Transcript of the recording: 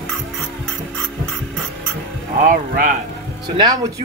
All right. So now what you